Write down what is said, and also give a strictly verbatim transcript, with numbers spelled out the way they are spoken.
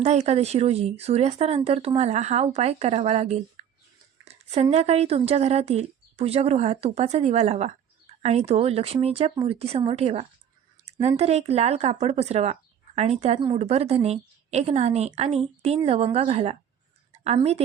एकादशी रोजी सूर्यास्तानंतर तुम्हाला हा उपाय करावा लागेल. संध्याकाळी तुमच्या घरातील पूजागृहात तुपाचा दिवा लावा आणि तो लक्ष्मीच्या मूर्तीसमोर ठेवा. नंतर एक लाल कापड पसरवा आणि त्यात मुठभर धने, एक नाणे आणि तीन लवंगा घाला. आम्ही ते.